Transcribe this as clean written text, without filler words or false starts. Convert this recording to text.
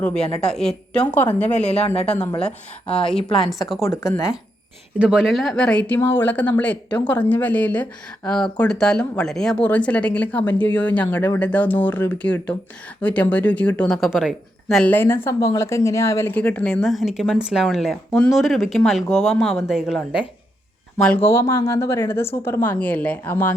രൂപയാണ് കേട്ടോ. ഏറ്റവും കുറഞ്ഞ വിലയിലാണ് കേട്ടോ നമ്മൾ ഈ പ്ലാന്റ്സൊക്കെ കൊടുക്കുന്നത്. ഇതുപോലെയുള്ള വെറൈറ്റി മാവുകളൊക്കെ നമ്മൾ ഏറ്റവും കുറഞ്ഞ വിലയിൽ കൊടുത്താലും വളരെ അപൂർവം ചിലരെങ്കിലും കമൻറ്റ് ചെയ്യോ, ഞങ്ങളുടെ ഇവിടെ ഇത് 100 രൂപയ്ക്ക് കിട്ടും, 150 രൂപയ്ക്ക് കിട്ടും എന്നൊക്കെ പറയും. നല്ല ഇനം സംഭവങ്ങളൊക്കെ എങ്ങനെയാണ് ആ വിലയ്ക്ക് കിട്ടണേന്ന് എനിക്ക് മനസ്സിലാവണില്ല. 300 രൂപയ്ക്ക് മൽഗോവ മാവും തൈകളുണ്ട്. മൽഗോവ മാങ്ങ എന്ന് പറയുന്നത് സൂപ്പർ മാങ്ങയല്ലേ? ആ മാങ്ങ.